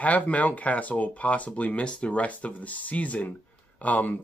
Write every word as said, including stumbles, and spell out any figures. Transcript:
Have Mountcastle possibly miss the rest of the season. Um,